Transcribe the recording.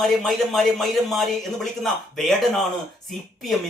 മൈരന്മാരെ മൈരന്മാരെ എന്ന് വിളിക്കുന്ന വേടനാണ് CPM.